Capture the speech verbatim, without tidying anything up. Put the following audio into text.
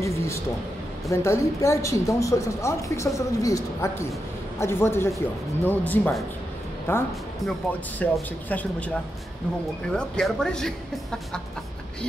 De visto, ó. Tá vendo? Tá ali pertinho. Então, solicitação. Onde que fica a solicitação de visto? Aqui. Advantage aqui, ó. No desembarque. Tá? Meu pau de selfie aqui. Você acha que eu não vou tirar? Não vou. Eu, eu quero aparecer.